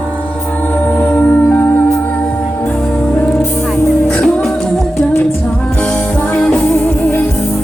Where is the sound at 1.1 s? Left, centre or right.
Left.